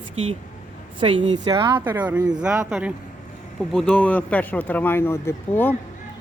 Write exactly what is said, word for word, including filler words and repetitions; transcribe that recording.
Це ініціатори, організатори побудови першого трамвайного депо.